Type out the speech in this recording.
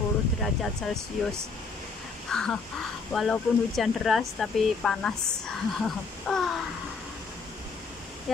Derajat Celcius. Walaupun hujan deras tapi panas.